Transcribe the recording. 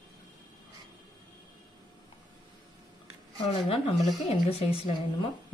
அவ்வளோதான். நம்மளுக்கு எந்த சைஸில் வேணுமோ.